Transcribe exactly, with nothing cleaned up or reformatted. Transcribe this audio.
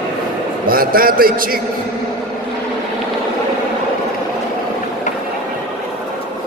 Batata e Tico.